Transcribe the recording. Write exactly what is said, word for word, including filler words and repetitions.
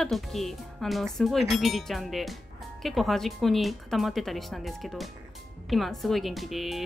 た時、あのすごいビビリちゃんで結構端っこに固まってたりしたんですけど、今すごい元気です。